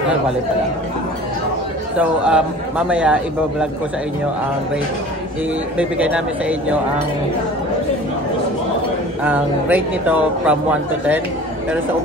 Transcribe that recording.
Ay, balik pala. So, mamaya iba-vlog ko sa inyo ang rate. Ibibigay namin sa inyo ang rate nito from 1 to 10. Pero sa